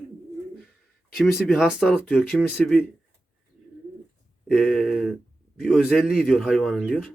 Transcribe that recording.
Kimisi bir hastalık diyor, kimisi bir özelliği diyor hayvanın diyor.